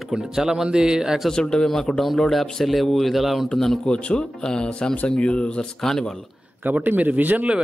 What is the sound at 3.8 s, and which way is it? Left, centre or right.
Speech, left.